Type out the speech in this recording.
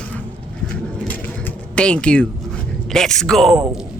Thank you. Let's go!